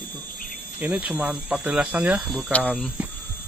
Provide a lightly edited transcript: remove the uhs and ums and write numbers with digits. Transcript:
Ini cuma petilasan ya, bukan.